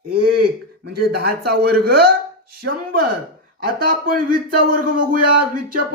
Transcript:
1, म्हणजे 10चा वर्ग 100. आता आपण 20चा वर्ग बघूया. 20च्या.